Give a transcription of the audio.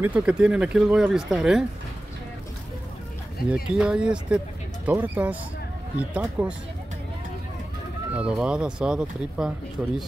Bonito que tienen, aquí los voy a visitar, ¿eh? Y aquí hay tortas y tacos. Adobada, asada, tripa, chorizo.